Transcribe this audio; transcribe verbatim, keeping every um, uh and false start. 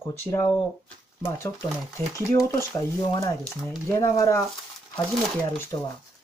こちらを、まあちょっとね、適量としか言いようがないですね。入れながら初めてやる人は。